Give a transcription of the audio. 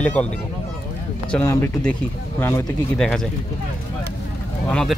Call দিব। চলেন আমরা একটু দেখি রানওয়েতে কী কী দেখা যায়। আমাদের।